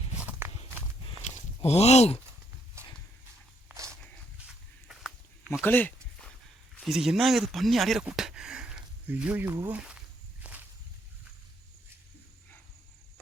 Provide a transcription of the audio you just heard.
ஓ மக்களே, இது என்னங்க இது பண்ணி அடிக்கிற கூட்டம். ஐயோ.